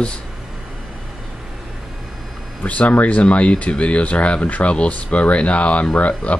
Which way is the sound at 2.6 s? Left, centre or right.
Left.